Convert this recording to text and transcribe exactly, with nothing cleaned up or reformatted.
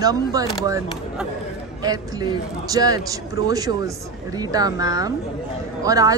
Number one athlete, जज, pro shows Rita ma'am. और आज।